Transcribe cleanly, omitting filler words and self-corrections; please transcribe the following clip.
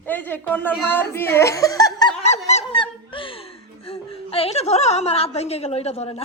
এই যে কন্যার মায়ের বিয়ে। এটা ধরো, আমার হাত ভেঙে গেল, এটা ধরে না।